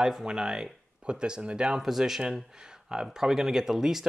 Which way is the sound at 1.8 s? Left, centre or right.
Centre.